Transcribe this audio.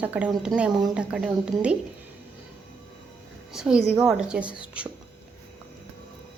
అక్కడే ఉంటుంది, అమౌంట్ అక్కడే ఉంటుంది. సో ఈజీగా ఆర్డర్ చేసేయచ్చు.